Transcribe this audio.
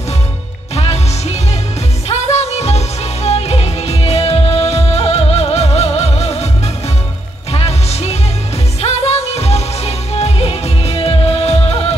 당신은 사랑이 넘칠 거예요. 당신은 사랑이 넘칠 거예요.